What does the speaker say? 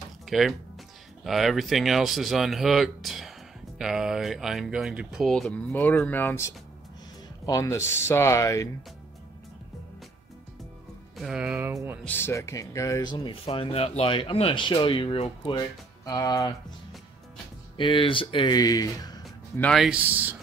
Okay, everything else is unhooked. I'm going to pull the motor mounts on the side. One second, guys. Let me find that light. I'm going to show you real quick. Is a nice